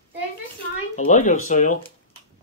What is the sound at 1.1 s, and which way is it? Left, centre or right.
Speech, left.